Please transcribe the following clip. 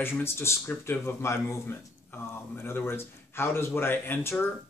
Measurements descriptive of my movement? In other words, how does what I enter